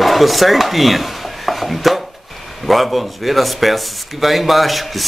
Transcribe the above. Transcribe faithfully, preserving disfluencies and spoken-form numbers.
Ficou certinha. Então, agora vamos ver as peças que vai embaixo, que